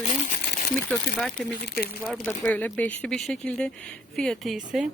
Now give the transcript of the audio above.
Böyle mikrofiber temizlik bezi var. Bu da böyle beşli bir şekilde. Fiyatı ise